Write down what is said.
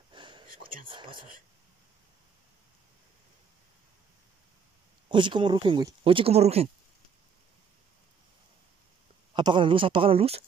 Escuchan sus pasos. Oye cómo rugen, güey. Oye cómo rugen. Apaga la luz, apaga la luz.